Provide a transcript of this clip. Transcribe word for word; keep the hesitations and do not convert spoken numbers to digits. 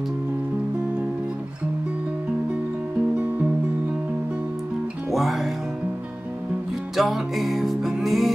While you don't even need.